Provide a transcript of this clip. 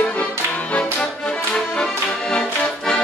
(no speech)